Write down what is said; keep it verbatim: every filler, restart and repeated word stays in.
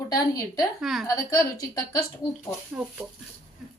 ಪುಟಾಣಿ ಹಿಟ್ಟು, ಅದಕ್ಕ ರುಚಿಗೆ ತಕ್ಕಷ್ಟು ಉಪ್ಪು. ಉಪ್ಪು.